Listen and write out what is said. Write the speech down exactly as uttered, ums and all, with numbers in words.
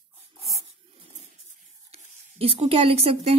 इसको क्या लिख सकते हैं?